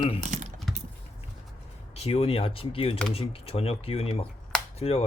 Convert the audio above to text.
기온이 아침 기온, 점심, 저녁 기온이 막 틀려.